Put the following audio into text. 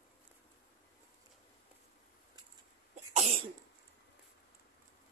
(no speech)